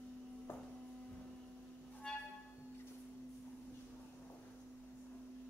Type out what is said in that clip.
(no speech)